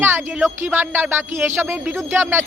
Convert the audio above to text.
না যে লক্ষ্মী ভাণ্ডার বাকি এসবের বিরুদ্ধে আমরা।